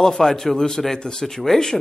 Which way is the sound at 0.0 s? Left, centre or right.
Centre.